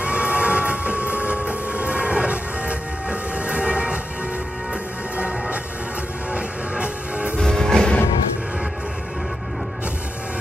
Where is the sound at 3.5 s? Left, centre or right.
Right.